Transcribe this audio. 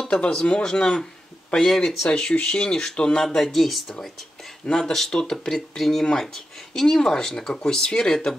Возможно, появится ощущение, что надо действовать, надо что-то предпринимать. И неважно, какой сферы это.